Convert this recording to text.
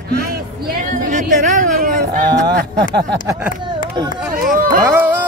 Literal, ¿verdad? Ah.